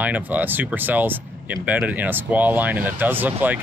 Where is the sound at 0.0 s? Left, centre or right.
Right.